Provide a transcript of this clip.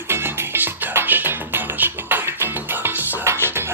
With an easy touch, knowledge belief, love is such.